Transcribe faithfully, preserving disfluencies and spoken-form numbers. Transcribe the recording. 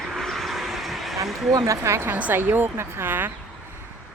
น้ำท่วมนะคะทางไซโยกนะคะ